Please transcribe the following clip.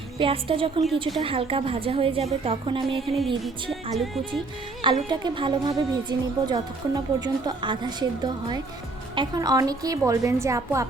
পেঁয়াজটা যখন কিছুটা হালকা ভাজা হয়ে যাবে তখন আমি এখানে দিয়ে দিচ্ছি আলু কুচি। আলুটাকে ভালোভাবে ভেজে নিব যতক্ষণ না পর্যন্ত আধা সেদ্ধ হয়। এখন অনেকেই বলবেন যে আপু,